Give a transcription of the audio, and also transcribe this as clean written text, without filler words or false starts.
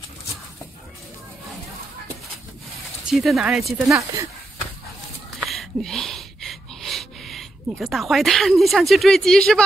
鸡在哪里？鸡在那。你个大坏蛋！你想去追鸡是吧？